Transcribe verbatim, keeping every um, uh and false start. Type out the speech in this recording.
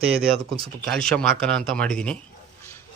ಇದೆ, ಅದಕ್ಕೊಂದು ಸ್ವಲ್ಪ ಕ್ಯಾಲ್ಶಿಯಮ್ ಹಾಕೋಣ ಅಂತ ಮಾಡಿದ್ದೀನಿ.